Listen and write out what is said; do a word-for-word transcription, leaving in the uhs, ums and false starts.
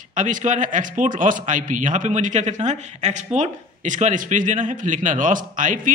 अब इसके बाद है export Ross I P, यहाँ पे मुझे क्या करना है, एक्सपोर्ट, इसके बाद स्पेस देना है, फिर लिखना रॉस I P.